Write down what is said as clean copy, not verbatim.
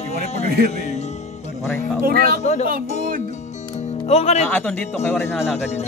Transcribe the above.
Waray pagriring. Waray pa. Pogi ako pagod. Awan ka rin. Aton dito kay waray nalaga din.